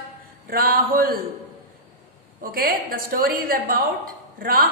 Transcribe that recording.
Rahul. Okay, the story is about Rahul.